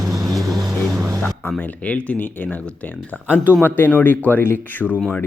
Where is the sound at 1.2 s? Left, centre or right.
Left.